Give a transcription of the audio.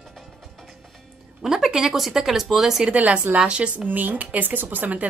Una pequeña cosita que les puedo decir de las lashes Mink es que supuestamente